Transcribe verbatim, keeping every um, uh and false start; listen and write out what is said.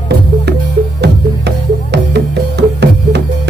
(no speech)